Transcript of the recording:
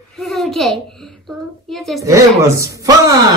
Okay. You just It was fun!